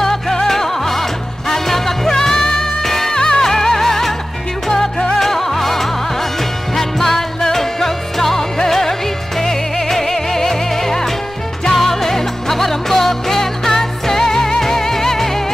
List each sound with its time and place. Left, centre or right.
0.0 s music: centre
3.2 s music: left
5.2 s music: centre